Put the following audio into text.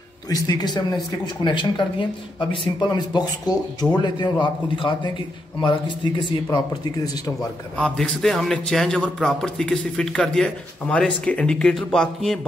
तो इस तरीके से हमने इसके कुछ कनेक्शन कर दिए। अभी सिंपल हम इस बॉक्स को जोड़ लेते हैं और आपको दिखाते हैं कि हमारा किस तरीके से ये प्रॉपर तरीके से सिस्टम वर्क कर रहा है। आप देख सकते हैं हमने change over proper तरीके से फिट कर दिया है। हमारे इसके इंडिकेटर बाकी हैं।